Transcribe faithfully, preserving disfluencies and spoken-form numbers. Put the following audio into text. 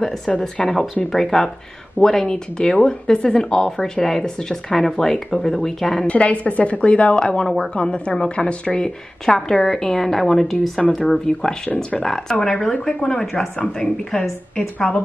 So this kind of helps me break up what I need to do. This isn't all for today. This is just kind of like over the weekend. Today specifically though, I want to work on the thermochemistry chapter and I want to do some of the review questions for that. Oh, and I really quick want to address something because it's probably